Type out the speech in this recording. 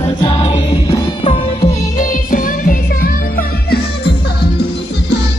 ใจ ที่มีชวนที่ฉันคนนั้นมันสั่นสะท้าน